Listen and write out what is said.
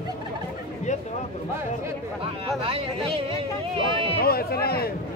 No, esa es la de.